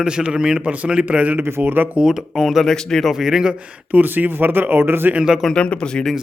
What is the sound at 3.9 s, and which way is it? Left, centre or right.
Speech, right.